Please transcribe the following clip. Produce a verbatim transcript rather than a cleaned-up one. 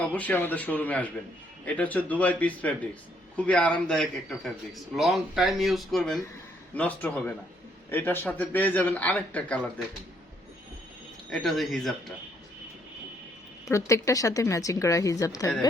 অবশ্যই আমাদের শোরুমে আসবেন। এটা হচ্ছে Dubai piece fabrics, খুবই আরামদায়ক একটা fabrics, long time use করবেন, নষ্ট হবে না। এটার সাথে পেয়ে যাবেন আরেকটা কালার, দেখেন, এটা হচ্ছে হিজাবটা। প্রত্যেকটার সাথে ম্যাচিং করা হিজাব থাকবে।